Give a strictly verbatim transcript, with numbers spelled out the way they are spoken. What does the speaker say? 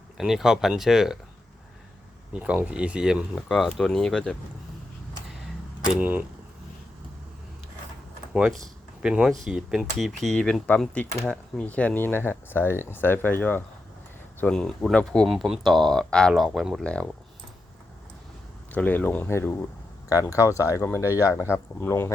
อันนี้เข้า puncher มีกล่อง E C M แล้วก็ตัวนี้ก็จะ เป็น หัวเป็นหัวขีดเป็น T P เป็นปั๊มติ๊กนะฮะ มีแค่นี้นะฮะ สายสายไฟย่อ ส่วนอุณหภูมิผมต่อ R หลอกไว้หมดแล้ว ก็เลยลงให้ดูการเข้าสายก็ไม่ได้ยากนะครับ ผมลงให้